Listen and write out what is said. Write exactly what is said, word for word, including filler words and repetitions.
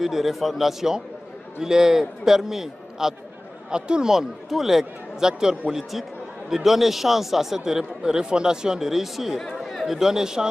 De refondation, il est permis à, à tout le monde, tous les acteurs politiques, de donner chance à cette refondation de réussir, de donner chance.